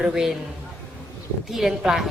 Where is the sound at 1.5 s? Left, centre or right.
Centre.